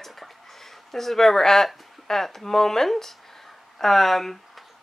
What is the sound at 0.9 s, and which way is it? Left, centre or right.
Speech, centre.